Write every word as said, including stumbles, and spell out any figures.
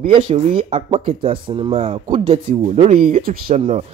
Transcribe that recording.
Bí ẹ ṣe rí apá kẹta sinimá Kúdẹ̀tì wò lórí YouTube channel.